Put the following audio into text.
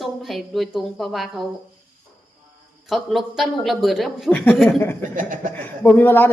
ส่งให้โดยตรง เพราะว่าเขาหลบแต่ลูกระเบิดกับลูกปืน บ่มีเวลา